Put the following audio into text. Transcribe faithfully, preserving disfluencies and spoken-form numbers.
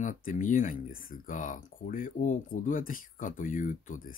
なって見えないんですが、これをこうどうやって引くかというとです。